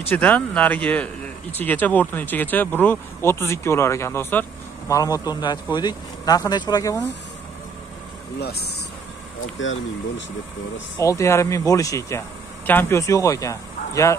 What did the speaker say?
Ichidan narigi ichigacha, bortini ichigacha 1.32 bo'lar ekan, do'stlar. Ma'lumotni unda aytib qo'ydik. Narxi necha pul aka buni? Xullas, 6,5 ming bo'lishi deb qo'yamiz. 6,5 ming bo'lishi ekan. Kam ko'si yo'q ekan. Ya.